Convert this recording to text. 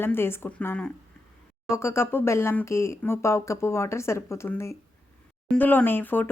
తీసుకుంటున్నాను. ఒక కప్పు బెల్లంకి ముప్పావు కప్పు వాటర్ సరిపోతుంది. ఇందులోనే 4 to